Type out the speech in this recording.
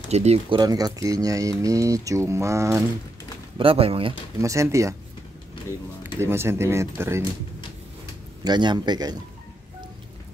Jadi ukuran kakinya ini cuman berapa emang ya? 5 cm ya? 5 cm ini. Nggak nyampe kayaknya.